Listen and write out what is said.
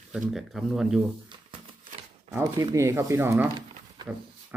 เพิ่นก็คำนวณอยู่ เอาคลิปนี้ครับพี่น้องเนาะครับ